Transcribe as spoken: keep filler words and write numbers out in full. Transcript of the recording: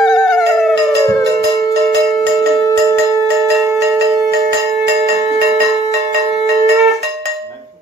(no speech)